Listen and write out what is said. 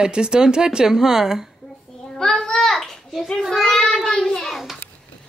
Just don't touch him, huh? Mom, look! They're surrounding him.